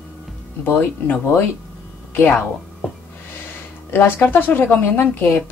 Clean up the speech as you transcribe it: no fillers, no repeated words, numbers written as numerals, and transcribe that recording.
Voy, no voy, ¿qué hago? Las cartas os recomiendan que